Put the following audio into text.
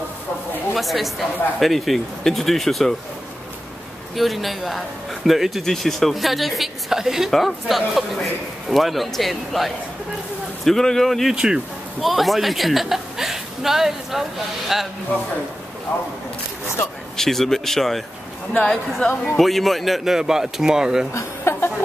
What am I supposed to do? Anything. Introduce yourself. You already know who I am. No, introduce yourself. No, I don't think so. Huh? Start commenting. Why not? Like, You're gonna go on YouTube. What On my YouTube. No, it's welcome. Stop. She's a bit shy. No, because I'm. What you might not know about Tamara.